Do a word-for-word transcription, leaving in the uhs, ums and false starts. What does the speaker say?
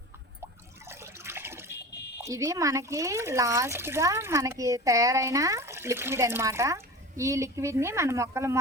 ఇది మనకి లాస్ట్గా మనకి తయారైన లిక్విడ్ అన్నమాట. ఈ లిక్విడ్ని మన మొక్కల.